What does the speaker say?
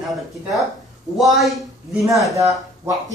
هذا الكتاب. Why لماذا؟ واعطي.